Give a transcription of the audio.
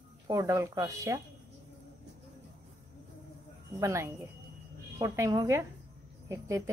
4 double crochet बनाएंगे। 4 time हो गया, एक लेते।